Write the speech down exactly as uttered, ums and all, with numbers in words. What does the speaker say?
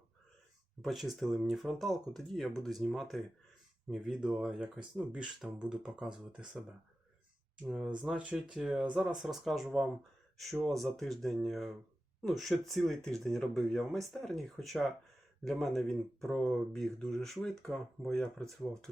Почистили мені фронталку, тоді я буду знімати відео якось, ну, більше там буду показувати себе. Е, Значить, е, зараз розкажу вам, що за тиждень, е, ну, що цілий тиждень робив я в майстерні, хоча для мене він пробіг дуже швидко, бо я працював тут.